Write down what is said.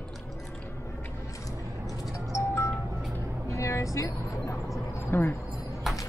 You need a receipt? No. Come here.